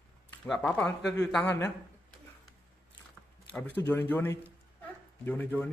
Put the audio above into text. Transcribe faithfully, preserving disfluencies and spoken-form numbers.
Nggak apa-apa, kita cuci tangan ya. Habis itu Johnny Johnny. Johnny Johnny.